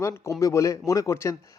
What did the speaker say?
কমবে বলে মনে করছেন।